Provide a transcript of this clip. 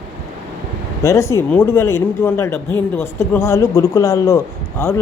వెరసి 3,878 వసతి గృహాలు, గురుకులాల్లో 6.